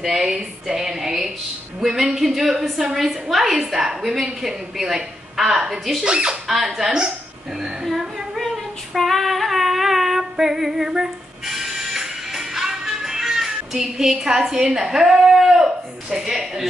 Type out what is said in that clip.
Today's day and age, women can do it for some reason. Why is that? Women can be like, the dishes aren't done. And then I really try, baby. DP Cartier in the house. Check it. And